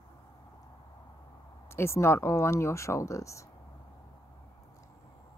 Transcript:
It's not all on your shoulders.